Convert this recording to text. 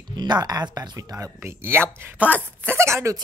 Not as bad as we thought it would be. Yep. Plus, since I got a new